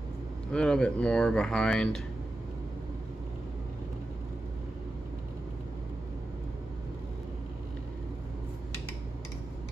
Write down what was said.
A little bit more behind.